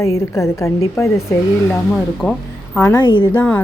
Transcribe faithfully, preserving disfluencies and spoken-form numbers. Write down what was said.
இருக்காது. கண்டிப்பாக இது சரியில்லாமல் இருக்கும். ஆனால் இதுதான்.